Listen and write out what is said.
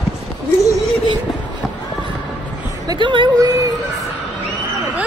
Look at my wings.